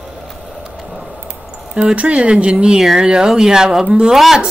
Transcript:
Now, trained engineer, though, you have a lot.